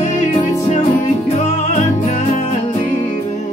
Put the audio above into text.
Baby, tell me you're not leaving.